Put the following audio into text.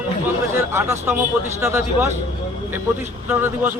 কংগ্রেসের 28তম প্রতিষ্ঠাতা দিবস। এই প্রতিষ্ঠাতা দিবস।